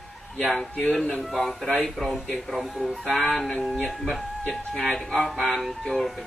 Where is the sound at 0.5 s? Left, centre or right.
Centre.